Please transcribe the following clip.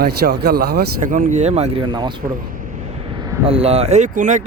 আচ্ছা, ওকে, আল্লাহ হাফেজ। এখন গিয়ে মাগরিবের নামাজ পড়বো। আল্লাহ, এই কোনো একটা।